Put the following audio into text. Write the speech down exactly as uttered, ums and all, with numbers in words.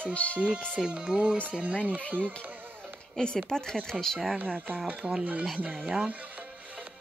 C'est chic, c'est beau, c'est magnifique et c'est pas très très cher par rapport لهنايا.